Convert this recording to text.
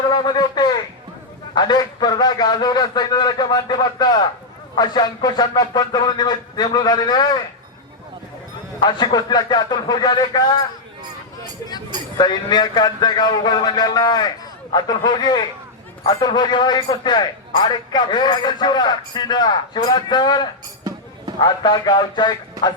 दलामध्ये होते. अनेक स्पर्धा गाजवल्या सैन्य दलाच्या माध्यमातून. अशी अंकुशांना पंच म्हणून नेमणूक झालेले आहे. अशी कुस्ती लागते. अतुल फौजी आले का? सैन्यकांचं गाव उघड म्हणलेलं नाही. अतुल फौजी, अतुल फौजी, ही कुस्ती आहे. अरे का? हे शिवराज, शिवराज सर, आता गावच्या एक.